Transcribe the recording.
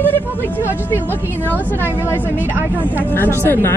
Do that in public too. I'll just be looking and then all of a sudden I realize I made eye contact with somebody. I'm just